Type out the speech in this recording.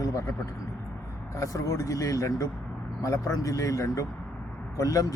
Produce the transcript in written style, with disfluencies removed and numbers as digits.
മരണപ്പെട്ടിട്ടുണ്ട്. കാസർഗോഡ് ജില്ലയിൽ 2ഉം മലപ്പുറം ജില്ലയിൽ 2ഉം കൊല്ലം.